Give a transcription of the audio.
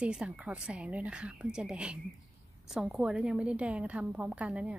ซีสังเคราะห์แสงด้วยนะคะ เพิ่งจะแดง สองขวดแล้วยังไม่ได้แดงทำพร้อมกันนะเนี่ย